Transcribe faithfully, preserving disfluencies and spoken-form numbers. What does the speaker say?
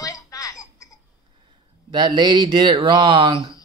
That lady did it wrong.